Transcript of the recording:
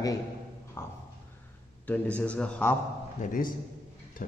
Half, 26 का half, that is.